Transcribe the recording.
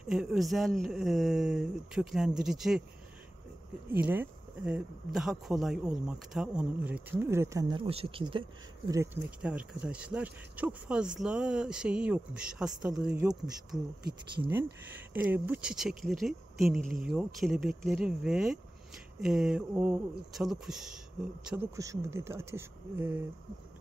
Özel köklendirici ile daha kolay olmakta onun üretimi. Üretenler o şekilde üretmekte arkadaşlar. Çok fazla şeyi yokmuş, hastalığı yokmuş bu bitkinin. Bu çiçekleri deniliyor, kelebekleri ve o çalı kuşu mu dedi, ateş.